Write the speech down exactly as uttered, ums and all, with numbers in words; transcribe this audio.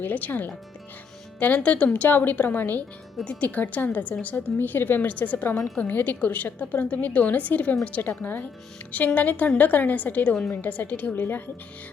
छान लागते. त्यानंतर तुमच्या आवडीप्रमाणे अगदी तिखटच्या अंदाजानुसार तुम्ही हिरव्या मिरच्याचं प्रमाण कमी अधिक करू शकता, परंतु मी दोनच हिरव्या मिरच्या टाकणार आहे. शेंगदाणे थंड करण्यासाठी दोन मिनटासाठी ठेवलेले आहे.